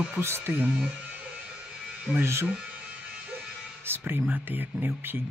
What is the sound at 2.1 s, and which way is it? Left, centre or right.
Speech, right.